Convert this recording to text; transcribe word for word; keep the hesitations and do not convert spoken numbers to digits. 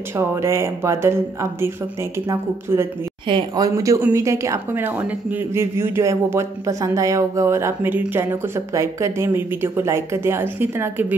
अच्छा हो रहा है। बादल आप देख सकते हैं कितना खूबसूरत व्यू है। और मुझे उम्मीद है कि आपको मेरा ऑनेस्ट रिव्यू जो है वो बहुत पसंद आया होगा और आप मेरे चैनल को सब्सक्राइब कर दें, मेरी वीडियो को लाइक कर दें और इसी तरह के।